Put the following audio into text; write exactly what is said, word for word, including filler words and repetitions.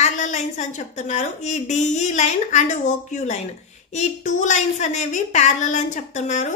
Parallel lines అని చెప్తున్నారు. ఈ D E line and O Q line, ఈ టూ లైన్స్ అనేవి ప్యారలల్ అని చెప్తున్నారు.